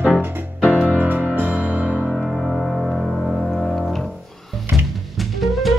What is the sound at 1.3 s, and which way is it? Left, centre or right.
Music, right.